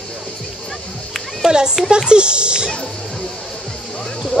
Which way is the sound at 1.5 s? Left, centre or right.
Right.